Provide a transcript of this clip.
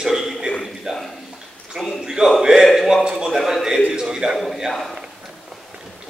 적이기 때문입니다. 그럼 우리가 왜 통합진보당을 내부적이라고 하느냐?